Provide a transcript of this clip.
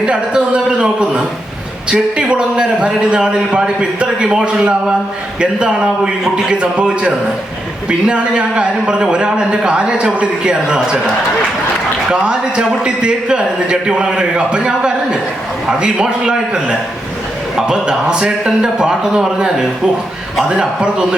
എന്റെ അടുത്ത് നിന്നവർ നോക്കുന്നു, ചെട്ടികുളങ്ങര ഭരണി നാളിൽ പാടിയപ്പോൾ ഇത്രയ്ക്ക് ഇമോഷണൽ ആവാൻ എന്താണാവോ ഈ കുട്ടിക്ക് സംഭവിച്ചതെന്ന്. പിന്നാണ് ഞാൻ കാര്യം പറഞ്ഞ, ഒരാൾ എന്റെ കാലെ ചവിട്ടി നിൽക്കുകയായിരുന്നു ദാസേട്ടാ, കാല് ചവിട്ടി തേക്കുകയായിരുന്നു ചെട്ടികുളങ്ങര. അപ്പം ഞാൻ കരഞ്ഞു, അത് ഇമോഷണലായിട്ടല്ല. അപ്പൊ ദാസേട്ടന്റെ പാട്ടെന്ന് പറഞ്ഞാല് അതിനപ്പുറത്തൊന്നും.